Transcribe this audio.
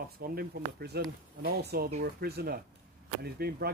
Absconding from the prison, and also they were a prisoner, and he's been bragging.